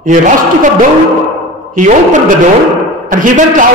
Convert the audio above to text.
He rushed to the door, he opened the door and he went out.